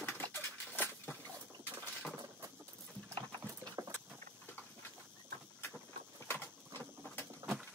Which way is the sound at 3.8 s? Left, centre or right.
Right.